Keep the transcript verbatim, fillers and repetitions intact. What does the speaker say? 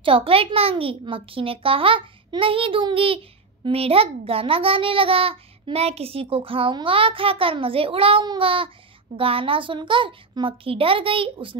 Chocolate मांगी। मक्खी ने कहा, नहीं दूंगी। मेढक गाना गाने लगा, मैं किसी को खाऊंगा, खाकर मज़े उड़ाऊंगा। गाना सुनकर मक्खी डर गई। उसने।